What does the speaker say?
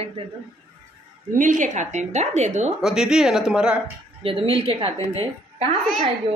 दे दो, मिल के खाते हैं बेटा, दे दो। वो दीदी है ना तुम्हारा? दे दो, मिल के खाते हैं। दे, कहाँ से खाएगी वो?